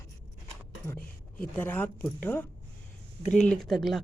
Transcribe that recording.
ನೋಡಿ, ಈ ಥರ ಹಾಕ್ಬಿಟ್ಟು ಗ್ರಿಲ್ಲಿಗೆ.